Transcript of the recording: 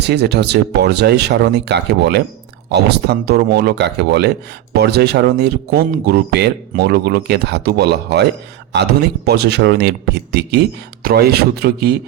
যেটা হচ্ছে পর্যায় সারণী কাকে বলে, অবস্থান্তর মৌল কাকে বলে, পর্যায় সারণীর কোন গ্রুপের মৌলগুলোকে ধাতু বলা হয়, আধুনিক পর্যায় সারণীর ভিত্তি কি, ত্রয়ী সূত্র কি,